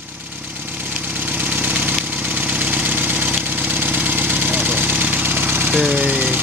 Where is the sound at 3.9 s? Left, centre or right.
Right.